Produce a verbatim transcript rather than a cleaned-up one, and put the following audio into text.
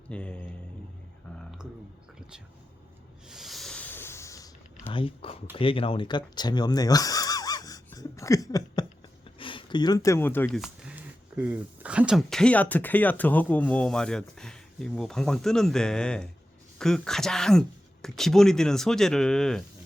예. 아, 그럼. 그렇죠. 아이고, 그 얘기 나오니까 재미없네요. 그, 그 이런 때 뭐 저기 그 한참 K 아트 K 아트 하고 뭐 말이야 이 뭐 방방 뜨는데 그 가장 그 기본이 되는 소재를.